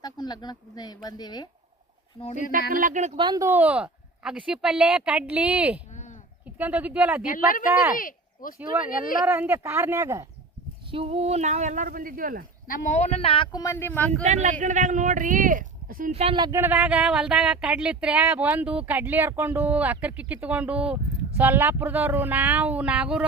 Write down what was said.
ತಕೊಂಡ್ ಲಗ್ನಕ್ಕೆ ಬಂದೀವಿ ನೋಡಿ. ಸುಂತಕ್ಕನ ಲಗ್ನಕ್ಕೆ ಬಂದು ಅಗಸಿ ಪಲ್ಯ, ಕಡ್ಲಿ ಕಿತ್ಕೊಂಡ್ ಹೋಗಿದ್ವಲ್ಲ ದೀಪಕ್ಕ, ಶಿವ ಎಲ್ಲಾರು ಅಂದೆ ಕಾರ್ನ್ಯಾಗ. ಶಿವು, ನಾವ್ ಎಲ್ಲಾರು ಬಂದಿದ್ವಲ್ಲ. ನಮ್ಮ ಅವ್ವನ ನಾಲ್ಕು ಮಂದಿ ಮಕ್ಕಳು. ಸುಂತನ್ ಲಗ್ನದಾಗ ನೋಡ್ರಿ, ಸುಂತನ್ ಲಗ್ನದಾಗ ಹೊಲ್ದಾಗ ಕಡ್ಲಿತ್ರೆ ಬಂದು ಕಡ್ಲಿ ಹರ್ಕೊಂಡು, ಅಕ್ಕರ್ಕಿ ಕಿತ್ಕೊಂಡು, ಸೊಲ್ಲಾಪುರದವ್ರು, ನಾವು ನಾಗೂರು.